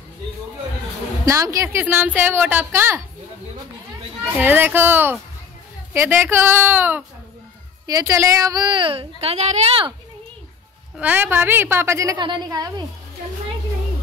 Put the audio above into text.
नाम किस किस नाम से है वोट आपका? ये देखो, ये देखो, ये चले। अब कहाँ जा रहे हो? अरे भाभी, पापा जी ने खाना नहीं खाया अभी।